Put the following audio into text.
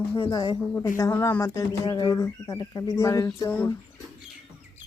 He dai hugur. Eta holo amader jitur tar ekka video gocchong.